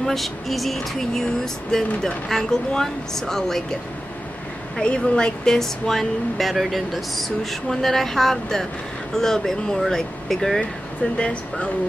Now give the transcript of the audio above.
Much easy to use than the angled one, so I like it. I even like this one better than the Soosh one that I have, the a little bit more like bigger than this, but I